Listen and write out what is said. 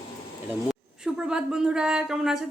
এটা। সুপ্রভাত বন্ধুরা, কেমন আছো?